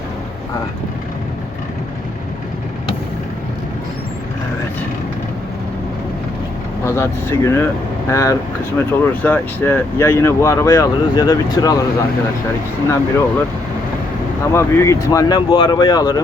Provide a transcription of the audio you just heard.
Ha. Evet. Pazartesi günü eğer kısmet olursa işte ya yine bu arabayı alırız ya da bir tır alırız arkadaşlar. İkisinden biri olur. Ama büyük ihtimalle bu arabayı alırım.